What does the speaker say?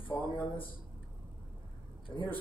Follow me on this? And here's